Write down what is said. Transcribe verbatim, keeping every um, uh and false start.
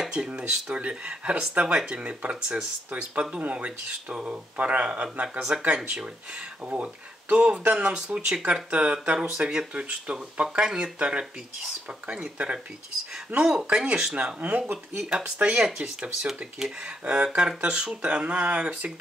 Что ли, расставательный процесс, то есть подумывать, что пора, однако, заканчивать, вот, то в данном случае карта Таро советует, что пока не торопитесь, пока не торопитесь. Но, конечно, могут и обстоятельства все-таки. Карта Шута, она всегда